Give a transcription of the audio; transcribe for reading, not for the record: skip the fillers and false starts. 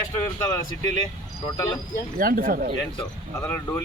ಎಷ್ಟು ಇರ್ತಾವ ಸಿಟಿಲಿ ಟೋಟಲ್? 8 ಸರ್. 8. ಅದರ ಡೋಲಿ.